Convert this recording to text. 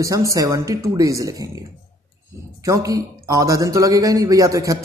इसे हम 72 डेज लिखेंगे, क्योंकि आधा दिन तो लगेगा ही नहीं भैया, तो 71।